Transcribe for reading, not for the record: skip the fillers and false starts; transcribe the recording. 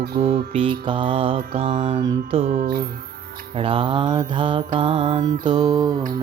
Gopikakanta Radhakanta.